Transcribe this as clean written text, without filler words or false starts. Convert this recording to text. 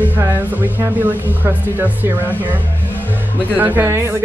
Because we can't be looking crusty, dusty around here. Look at the difference. Look